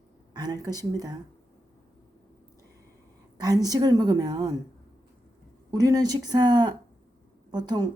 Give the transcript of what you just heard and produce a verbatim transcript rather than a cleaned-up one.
않을 것입니다. 간식을 먹으면 우리는 식사 보통.